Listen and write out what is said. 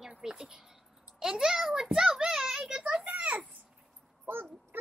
And freezing. And it's so big, it's like this. Well, but